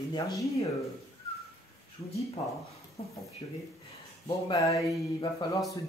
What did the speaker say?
L'énergie, je vous dis pas. Oh, purée. Bon, bah, il va falloir se